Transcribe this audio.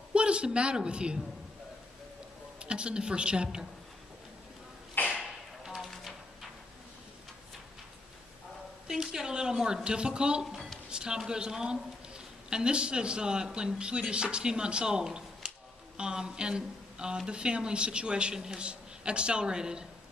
What is the matter with you? That's in the first chapter. Things get a little more difficult as time goes on. And this is when Sweetie's 16 months old, and the family situation has accelerated.